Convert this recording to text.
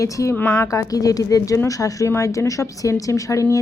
মা, কাকি, জেঠিদের জন্য, শাশুড়ি মায়ের জন্য সব সেম সেম শাড়ি নিয়ে।